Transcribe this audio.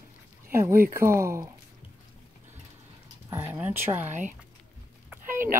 Here we go. All right, I'm going to try. I know.